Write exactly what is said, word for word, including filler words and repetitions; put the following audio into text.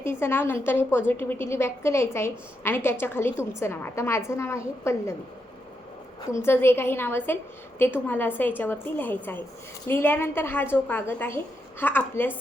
तिचं नाव, नंतर हे पॉझिटिव्हिटीली वाक्य लिहायचं आहे आणि त्याच्या खाली तुमचं नाव. आता माझं नाव आहे पल्लवी. तुमचं जे काही नाव असेल ते तुम्हाला असं याच्यावरती लिहायचं आहे. लिहिल्यानंतर हा जो कागद आहे हा आपल्या.